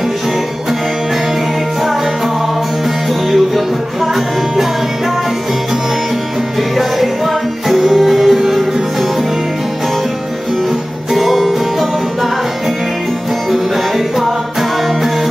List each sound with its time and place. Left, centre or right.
3.3 s music: centre
6.8 s music: centre
11.1 s music: centre